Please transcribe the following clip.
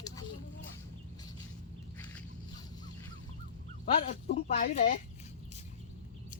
ว่าเอาถุงปลาอยู่ไหน